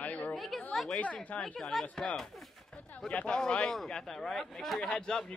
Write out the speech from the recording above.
Make his legs We're wasting hurt. Make his time, Scotty. Let's go. You got that right? You got that right? Make sure your head's up when you